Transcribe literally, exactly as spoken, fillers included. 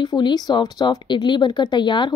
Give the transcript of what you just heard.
फूली soft soft idli बनकर तैयार।